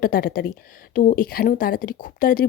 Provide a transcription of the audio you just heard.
তাড়াতাড়ি। তো এখানেও তাড়াতাড়ি, খুব তাড়াতাড়ি।